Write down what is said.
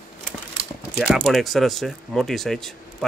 જે આ પણ એક સરસ છે, મોટી સાઈઝ.